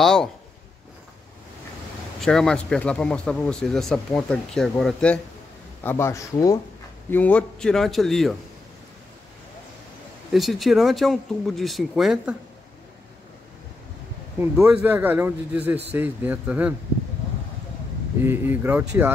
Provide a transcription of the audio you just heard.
Ó. Chega mais perto lá para mostrar para vocês. Essa ponta aqui agora até abaixou. E um outro tirante ali, ó. Esse tirante é um tubo de 50 com dois vergalhão de 16 dentro, tá vendo? E grauteado.